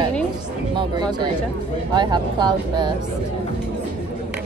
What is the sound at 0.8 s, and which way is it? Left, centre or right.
Speech, centre.